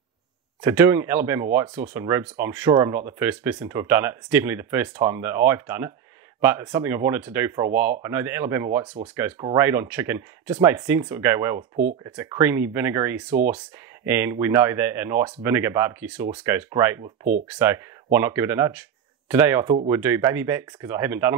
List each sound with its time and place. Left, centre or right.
0.6 s speech: centre
11.7 s speech: right
12.0 s speech: centre